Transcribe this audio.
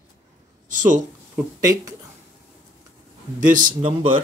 So to take this number.